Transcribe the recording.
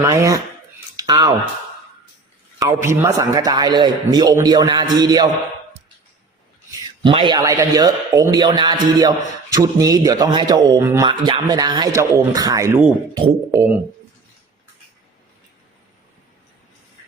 ไหมฮะ อ้าว เอาพิมพ์มาสังกระจายเลย มีองค์เดียวนาทีเดียว ไม่อะไรกันเยอะ องค์เดียวนาทีเดียว ชุดนี้เดี๋ยวต้องให้เจ้าโอมมาย้ำเลยนะ ให้เจ้าโอมถ่ายรูปทุกองค์